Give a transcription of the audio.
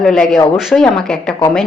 লাগে অবশ্যই আমাকে একটা কমেন্ট।